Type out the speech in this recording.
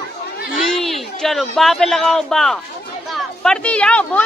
ली। चलो बा पे लगाओ बा। पढ़ती जाओ, बोल।